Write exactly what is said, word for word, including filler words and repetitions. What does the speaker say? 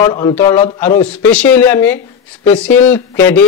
অন্তৰালত আৰু স্পেচিয়েলি আমি স্পেচিয়েল ক্ৰেডিট।